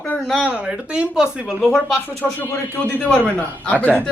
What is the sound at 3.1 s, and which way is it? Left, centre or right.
Speech, centre.